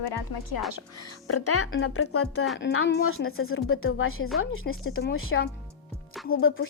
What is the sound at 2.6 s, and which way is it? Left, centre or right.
A woman's voice, left.